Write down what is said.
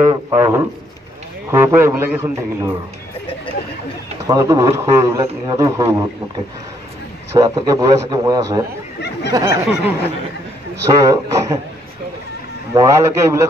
পাৰ হ'ল। সৰুৰ পৰা এইবিলাকে শুনি থাকিলোঁ আৰু তোমালোকতো বহুত সৰু, এইবিলাক ইহঁতো সৰু বহুত মোতকৈ। চ' আটাইতকৈ বুঢ়া চাগে মই আছোঁ ইয়াত। চ' মৰালৈকে এইবিলাক।